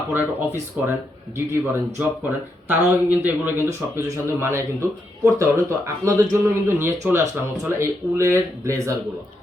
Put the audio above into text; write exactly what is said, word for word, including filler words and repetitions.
আপনারা একটা অফিস করেন, ডিউটি করেন, জব করেন, তারাও কিন্তু এগুলো কিন্তু সবকিছুর সাথে মানে কিন্তু পড়তে পারবেন। তো আপনাদের জন্য কিন্তু নিয়ে চলে আসলাম হচ্ছে এই উলের ব্লেজারগুলো।